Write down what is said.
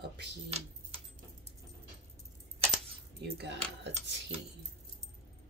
A P. You got a T.